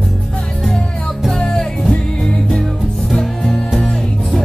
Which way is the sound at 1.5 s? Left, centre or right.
Centre.